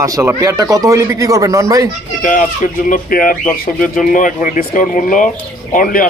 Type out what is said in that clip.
মাশাআল্লাহ, পেয়ারটা কত হইলে বিক্রি করবেন নন ভাই? এটা আজকের জন্য পেয়ার দর্শকদের জন্য একবারে ডিসকাউন্ট মূল্য অনলি।